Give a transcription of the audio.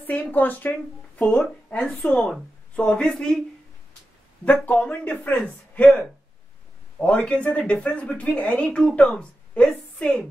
Same constant 4 and so on. So obviously the common difference here, or you can say the difference between any two terms, is same.